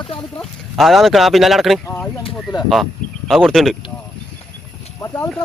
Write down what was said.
അതാ നിക്കണ, ആ പിന്നാലെ നടക്കണേ. ആ, അത് കൊടുത്തിട്ടുണ്ട്.